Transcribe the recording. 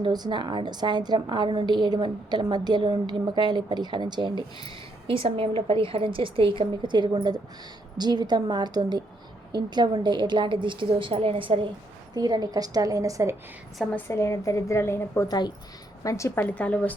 రోజున సాయంత్రం 6 నుండి 7 గంటల మధ్యలో నుండి నిమ్మకాయలు పరిహారం చేయండి. ఈ సమయంలో పరిహారం చేస్తే ఇక మీకు తిరుగుండదు, జీవితం మారుతుంది. ఇంట్లో ఉండే ఎట్లాంటి దిష్టి దోషాలైనా సరే, తీరని కష్టాలైనా సరే, సమస్యలైన దరిద్రాలైనా పోతాయి, మంచి ఫలితాలు వస్తాయి.